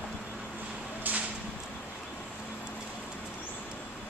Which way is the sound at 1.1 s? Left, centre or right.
Right.